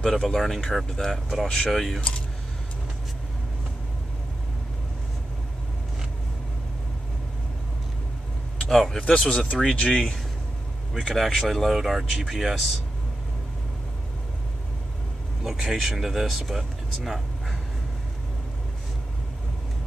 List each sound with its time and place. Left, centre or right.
0.0 s speech: centre
1.1 s speech: centre
2.0 s speech: left
8.6 s speech: centre
9.0 s speech: left
11.1 s speech: centre
15.4 s speech: centre